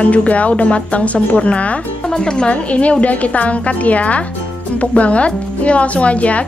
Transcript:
Juga udah matang sempurna. Teman-teman, ini udah kita angkat ya. Empuk banget. Ini langsung aja.